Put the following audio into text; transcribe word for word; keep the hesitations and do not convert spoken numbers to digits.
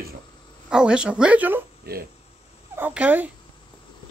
Oh, it's original? Yeah. Okay.